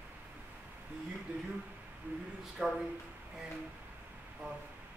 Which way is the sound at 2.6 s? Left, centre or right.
Right.